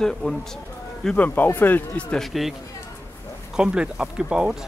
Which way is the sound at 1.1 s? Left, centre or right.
Left.